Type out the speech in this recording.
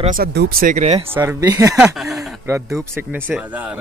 थोड़ा सा धूप सेक रहे हैं सर भी। थोड़ा धूप सेकने से।